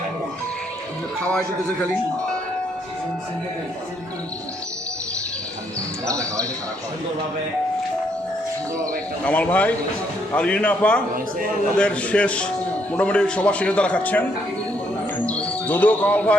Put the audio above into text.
খাওয়া দিতেছে খালি। কামাল ভাই আর ইরিনা আপা তাদের শেষ, মোটামুটি সবার শেষে তারা খাচ্ছেন। যদিও কামাল ভাই।